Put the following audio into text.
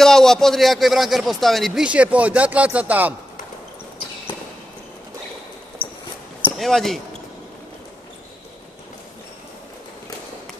Hlavu a pozri, ako je brankár postavený. Bližšie poď, zatlač sa tam. Nevadí.